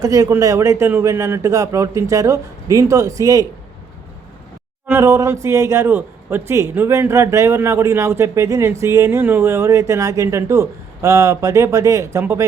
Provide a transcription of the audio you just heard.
చేయకుండా ఎవడైతే నువ్వేంటి అన్నట్టుగా ప్రవర్తించారు. దీంతో రూరల్ సిఐ గారు వచ్చి నువ్వేంట్రా డ్రైవర్ నా కొడుకు నాకు చెప్పేది, నేను సిఐని, నువ్వు ఎవరైతే నాకేంటంటూ పదే పదే చంపపై.